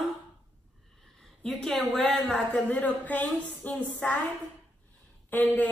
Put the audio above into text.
You can wear like a little pants inside and then.